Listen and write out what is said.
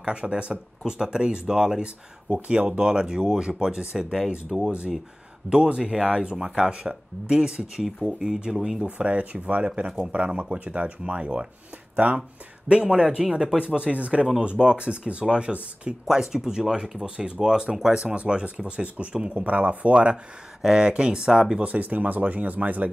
Caixa dessa custa 3 dólares, o que é o dólar de hoje, pode ser 10, 12, 12 reais uma caixa desse tipo, e diluindo o frete vale a pena comprar numa quantidade maior, tá? Deem uma olhadinha, depois se vocês escrevam nos boxes quais tipos de loja que vocês gostam, quais são as lojas que vocês costumam comprar lá fora. Quem sabe vocês têm umas lojinhas mais legais.